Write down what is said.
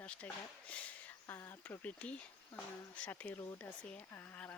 রাস্তাঘাট, প্রকৃতি, সাথে রোদ আছে আর।